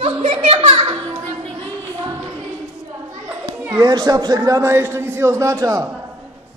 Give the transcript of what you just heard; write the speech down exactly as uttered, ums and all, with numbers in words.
Pierwsza przegrana jeszcze nic nie oznacza.